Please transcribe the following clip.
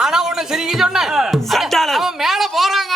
ஆனா உன்னை சிரிக்க சொன்னேன். சண்டாளன். அவன் மேல போறாங்க.